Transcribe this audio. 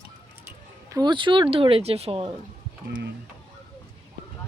প্রচুর ধরেছে ফল। হুম।